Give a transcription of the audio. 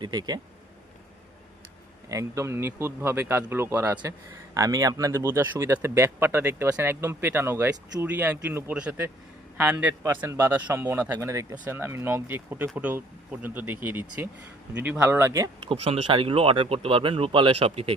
থেকে একদম নিখুঁতভাবে কাজগুলো করা আছে। আমি আপনাদের বোঝার সুবিধার্থে ব্যাকপার্টটা দেখতে পাচ্ছেন একদম পেটানো গাইস, চুড়ি আংটি নুপুরের সাথে 100% বাঁধার সম্ভাবনা থাকবে না। দেখতে পাচ্ছেন আমি নখ দিয়ে খুঁটে খুঁটেও পর্যন্ত দেখিয়ে দিচ্ছি। যদি ভালো লাগে খুব সুন্দর শাড়িগুলো অর্ডার করতে পারবেন রূপালয় শপটি থেকে।